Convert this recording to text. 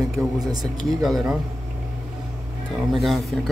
Que eu uso essa aqui, galera, ó. Então, minha garrafinha.